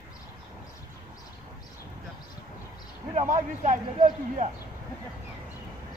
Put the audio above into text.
You the mark this side, they dey to here.